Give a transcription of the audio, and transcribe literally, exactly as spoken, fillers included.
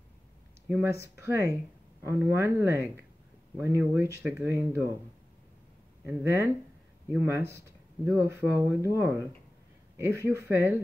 You must pray on one leg when you reach the green door, and then you must do a forward roll. If you fail,